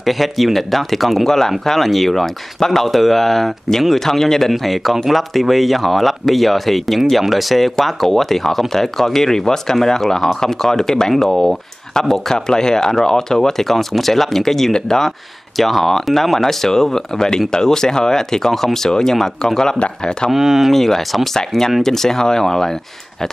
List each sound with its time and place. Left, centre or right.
0.0 s speech: centre
4.5 s speech: centre; by 20.2 s left
20.2 s speech: centre
20.7 s speech: centre